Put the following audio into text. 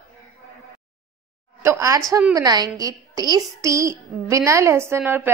तो आज हम बनाएंगे टेस्टी बिना लहसुन और